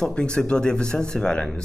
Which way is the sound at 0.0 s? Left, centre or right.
Centre.